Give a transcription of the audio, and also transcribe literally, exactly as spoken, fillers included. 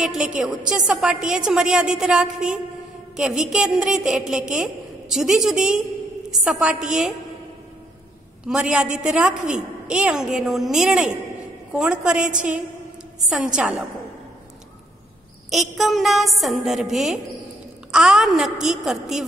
એટલે કે ઉચ્ચ સપાટીએ જ મર્યાદિત રાખવી કે વિકેન્દ્રિત એટલે કે જુદી જુદી સપાટીએ મર્યાદિત રાખવી, એ અંગેનો નિર્ણય કોણ કરે છે? સંચાલકો. એકમના સંદર્ભે આ નક્કી કરતી.